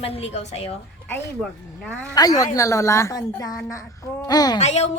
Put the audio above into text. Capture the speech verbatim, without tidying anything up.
Manligaw sa'yo? Ay, wag na. Ay, wag na, Lola. Matanda na ako. Mm. Ayaw mo.